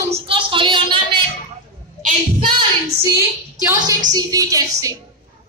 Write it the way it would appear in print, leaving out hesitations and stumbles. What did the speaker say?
Το μουσικό σχολείο να είναι ενθάρρυνση και όχι εξειδίκευση.